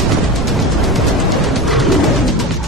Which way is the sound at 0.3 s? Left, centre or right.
Centre.